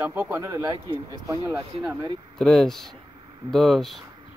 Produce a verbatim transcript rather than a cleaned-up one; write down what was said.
Tampoco another like in Español Latinoamérica. Tres, dos.